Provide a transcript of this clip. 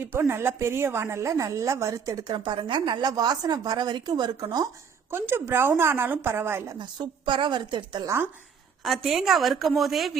இப்போ நல்லா பெரிய வானல்ல நல்லா வறுத்து எடுக்கிறேன் பாருங்க. நல்லா வாசனை வர வரைக்கும் வறுக்கணும். கொஞ்சம் ப்ரௌன் ஆனாலும் பரவாயில்லைங்க, சூப்பராக வறுத்து எடுத்துடலாம். தேங்காய் வறுக்கும் போதே.